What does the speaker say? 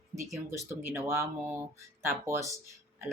Hindi ko yung gustong ginawa mo. Tapos,